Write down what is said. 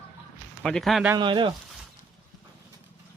สวัสดีค่ะดังหน่อยเร็ว